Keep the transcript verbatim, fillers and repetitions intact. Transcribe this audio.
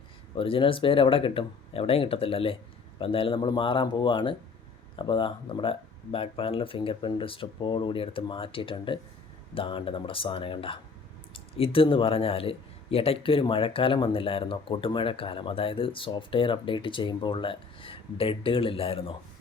Original spare എവിടെ കിട്ടും? എവിടെയും കിട്ടത്തില്ല അല്ലേ? അപ്പോൾ എന്തായാലും നമ്മൾ മാറാൻ പോവുകയാണ്. അപ്പോൾ അതാ നമ്മുടെ back panel finger print സ്ട്രിപ്പോട് കൂടി എടുത്ത് മാറ്റിയിട്ടുണ്ട്. ഇതാണ്ട് നമ്മുടെ സാധനം കണ്ട. ഇതെന്ന് പറഞ്ഞാൽ ഇടയ്ക്കൊരു മഴക്കാലം വന്നില്ലായിരുന്നോ, കൊടുമഴക്കാലം. അതായത് സോഫ്റ്റ്വെയർ അപ്ഡേറ്റ് ചെയ്യുമ്പോൾ ഉള്ള ഡെഡുകളില്ലായിരുന്നോ?